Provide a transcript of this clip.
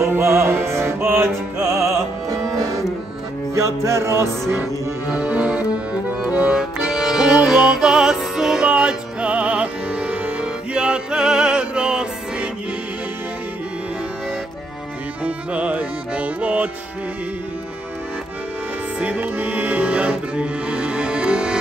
Вас батька п'ятеро синів. Було вас у батька п'ятеро синів. Ти був наймолодший, сину мій Андрій.